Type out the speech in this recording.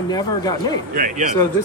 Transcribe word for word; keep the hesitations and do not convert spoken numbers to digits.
Never got made. Right, yeah. So this.